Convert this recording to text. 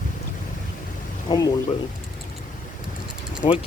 เฮาหมุนเบิ่ง ฮอย